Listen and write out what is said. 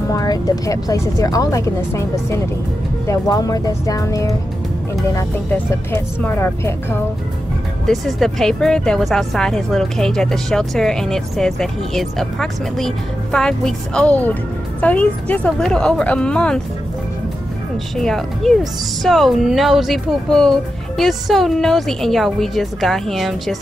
Walmart, the pet places, they're all like in the same vicinity. That Walmart that's down there, and then I think that's a PetSmart or Petco. This is the paper that was outside his little cage at the shelter, and it says that he is approximately 5 weeks old. So he's just a little over a month. And she out, you so nosy, poo-poo. You're so nosy. And y'all, we just got him just